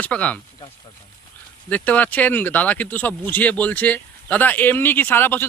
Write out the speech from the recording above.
পাকাম। দেখতে পাচ্ছেন দাদা কিন্তু সব বুঝিয়ে বলছে। দাদা এমনি কি সারা বছর?